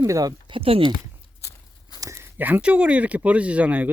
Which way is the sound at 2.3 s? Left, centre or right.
Right.